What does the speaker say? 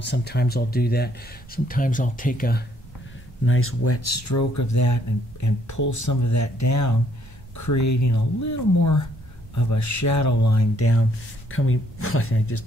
Sometimes I'll do that. Sometimes I'll take a nice wet stroke of that and pull some of that down, creating a little more of a shadow line down coming. I just